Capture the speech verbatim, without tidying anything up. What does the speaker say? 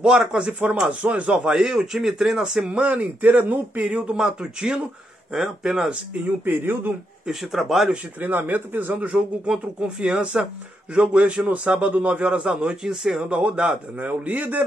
Bora com as informações do Avaí. O time treina a semana inteira no período matutino, né? Apenas em um período este trabalho, este treinamento, visando o jogo contra o Confiança. Jogo este no sábado, nove horas da noite, encerrando a rodada, né? O líder